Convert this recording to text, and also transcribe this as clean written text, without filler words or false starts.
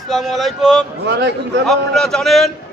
আসসালামু আলাইকুম। আপনারা জানেন।